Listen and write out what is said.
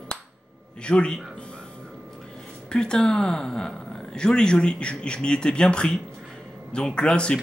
Joli. Putain. Joli, joli. Je m'y étais bien pris. Donc là, c'est